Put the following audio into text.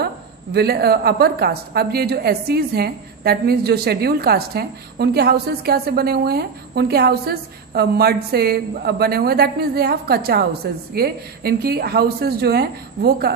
Upper caste. अब ये जो SCs हैं, that means जो शेड्यूल्ड कास्ट हैं, उनके हाउसेस क्या से बने हुए हैं? उनके हाउसेस मड से बने हुए हैं। That means they have कच्चा हाउसेस। ये इनकी हाउसेस जो हैं वो